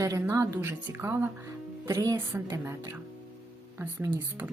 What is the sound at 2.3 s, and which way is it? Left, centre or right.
Speech, right.